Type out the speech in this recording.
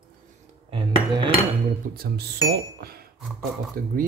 And then I'm going to put some salt on top of the greens.